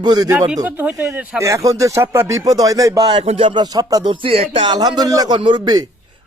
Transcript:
বিপদ হইতে পারতো। বিপদ হইতে স্বাভাবিক। এখন যে সাপটা বিপদ হয় নাই বা এখন যে আমরা সাপটা ধরছি, একটা আলহামদুলিল্লাহ কোন মুরব্বী।